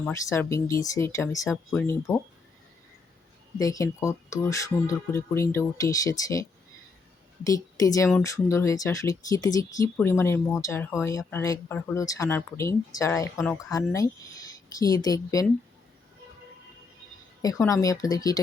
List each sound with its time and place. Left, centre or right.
0.0 s speech: centre
3.6 s speech: centre
7.4 s speech: centre
17.7 s speech: centre